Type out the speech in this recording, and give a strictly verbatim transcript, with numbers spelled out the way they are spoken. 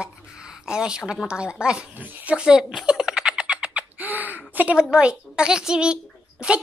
Eh ouais, je suis complètement taré, ouais. Bref, sur ce, c'était votre boy, Rire T V. Faites